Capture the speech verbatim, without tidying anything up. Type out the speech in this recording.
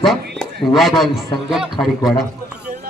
वादळ संघ खाडीकवाडा.